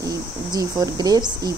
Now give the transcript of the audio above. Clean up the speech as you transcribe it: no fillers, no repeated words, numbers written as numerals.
G for grapes, E.